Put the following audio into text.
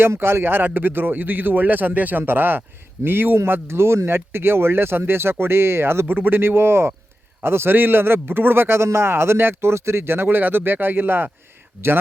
CM ಕಾಲ್ಗೆ ಯಾರು ಅಡ್ಡು ಬಿದ್ದರು? ಇದು ಒಳ್ಳೆ ಸಂದೇಶ ಅಂತಾರ? ನೀವು ಮೊದಲು ನೆಟ್ಗೆ ಒಳ್ಳೆ ಸಂದೇಶ ಕೊಡಿ, ಅದು ಬಿಟ್ಬಿಡಿ ನೀವು. ಅದು ಸರಿ ಇಲ್ಲ ಅಂದರೆ ಬಿಟ್ಬಿಡ್ಬೇಕು ಅದನ್ನು. ಅದನ್ನ ಯಾಕೆ ತೋರಿಸ್ತೀರಿ ಜನಗಳಿಗೆ? ಅದು ಬೇಕಾಗಿಲ್ಲ ಜನ.